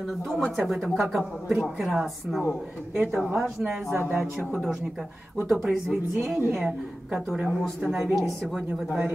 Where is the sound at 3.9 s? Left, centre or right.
Right.